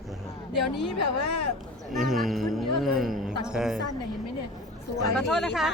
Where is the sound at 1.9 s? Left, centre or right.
Centre.